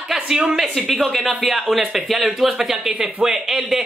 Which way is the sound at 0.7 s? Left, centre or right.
Centre.